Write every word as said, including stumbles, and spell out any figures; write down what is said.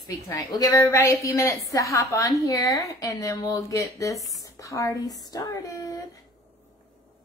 Speak tonight. We'll give everybody a few minutes to hop on here, and then we'll get this party started.